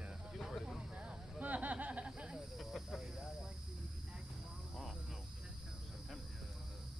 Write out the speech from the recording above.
Oh, no. September.